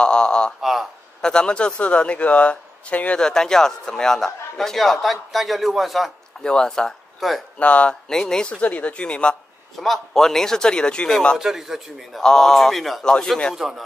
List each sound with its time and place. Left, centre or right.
0.0 s a sound: centre
0.6 s a sound: centre
1.2 s a man's voice: centre
3.2 s a man's voice: centre
6.4 s speech: centre
7.2 s speech: centre
7.5 s a man's voice: left
8.1 s speech: centre
9.8 s speech: centre
11.3 s a man's voice: centre
12.2 s speech: centre
13.0 s speech: centre
13.6 s a man's voice: centre